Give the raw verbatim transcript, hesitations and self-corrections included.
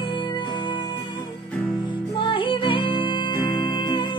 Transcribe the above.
वे माही वे।